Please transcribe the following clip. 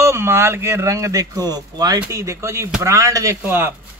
माल के रंग देखो, क्वालिटी देखो जी, ब्रांड देखो आप।